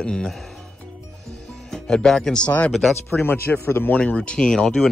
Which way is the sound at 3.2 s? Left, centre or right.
Left.